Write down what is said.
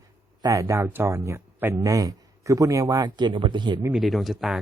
แต่ดาวจรเนี่ยเป็นแน่ คือพูดง่ายๆว่าเกณฑ์อุบัติเหตุไม่มีในดวงชะตา